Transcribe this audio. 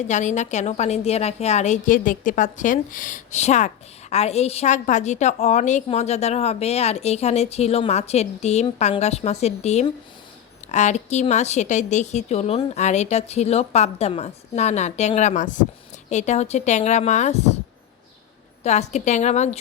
জানি না কেন পানি দিয়ে রাখে। আর এই যে দেখতে পাচ্ছেন শাক, আর এই শাক ভাজিটা অনেক মজাদার হবে। আর এখানে ছিল মাছের ডিম, পাঙ্গাস মাছের ডিম, আর কি মাছ সেটাই দেখি চলুন। আর এটা ছিল পাবদা মাছ, না না ট্যাংরা মাছ, এটা হচ্ছে ট্যাংরা মাছ। তো আজকে ট্যাংরা মাছ।